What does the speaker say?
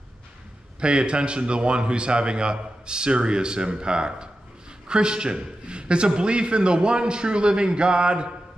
Pay attention to the one who's having a serious impact. Christian, it's a belief in the one true living God.